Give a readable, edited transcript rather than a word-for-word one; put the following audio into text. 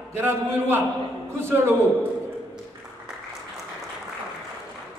Garaad Wiilwaal, ku soo dhowow.